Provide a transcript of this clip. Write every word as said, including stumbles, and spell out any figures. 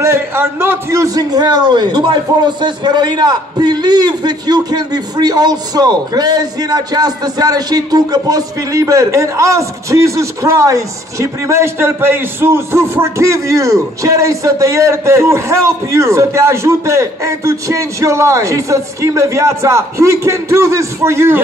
They are not using heroin. Nu mai folosesc heroina. Believe that you can be free also. Crezi în această seară și tu că poți fi liber. And ask Jesus Christ Și primește-L pe Iisus. To forgive you, Cere-i să te ierte, to help you, să te ajute and to change your life. Și să-ți schimbe viața. He can do this for you.